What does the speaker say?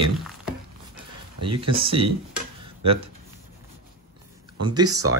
And you can see that on this side.